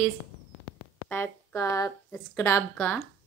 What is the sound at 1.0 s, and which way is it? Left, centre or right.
Speech, centre.